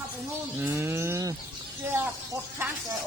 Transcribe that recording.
ไปนู่น อืม เสียกดช้างแก